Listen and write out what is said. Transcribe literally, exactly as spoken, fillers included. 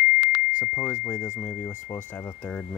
Supposedly this movie was supposed to have a third movie.